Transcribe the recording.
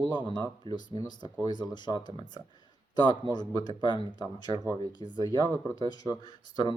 Вона плюс-мінус такою залишатиметься. Так, можуть бути певні там чергові якісь заяви про те, що сторона.